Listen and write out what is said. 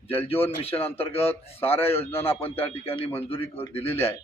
जलजीवन mission अंतर्गत साऱ्या योजनांना आपण त्या ठिकाणी मंजुरी दिलेली आहे.